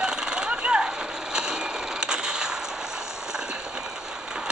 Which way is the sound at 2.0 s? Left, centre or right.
Centre.